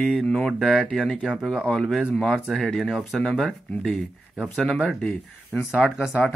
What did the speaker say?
Note that, यानी कि यहाँ पे होगा always March ahead, यानी option number D, option number D। इन 60 का 60।